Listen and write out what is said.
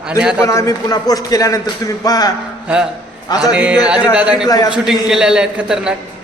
आणि आता पण आम्ही पुन्हा पोस्ट केल्यानंतर तुम्ही पहा. हा. आणि असा enjoy करा, trip ला अजितदादाने खूप शूटिंग या तुम्ही. केलेले आहेत खतरनाक.